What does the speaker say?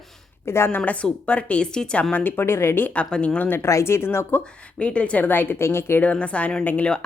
ഇതാ നമ്മുടെ super tasty ചമ്മന്തിപ്പൊടി റെഡി. അപ്പോൾ നിങ്ങളൊന്ന് ട്രൈ ചെയ്ത് നോക്കൂ. വീട്ടിൽ ചെറുതായിട്ട് തേങ്ങ കേട് വന്ന സാധനം ഉണ്ടെങ്കിലോ.